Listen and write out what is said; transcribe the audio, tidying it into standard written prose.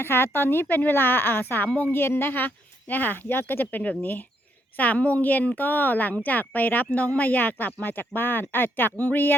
นะคะ ตอนนี้เป็นเวลา3 โมงเย็นนะคะเนี่ยค่ะ ยอดก็จะเป็นแบบนี้3 โมงเย็นก็หลังจากไปรับน้องมายากลับมาจากบ้านจากโรงเรียน